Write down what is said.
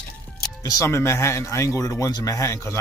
There's some in Manhattan. I ain't go to the ones in Manhattan because I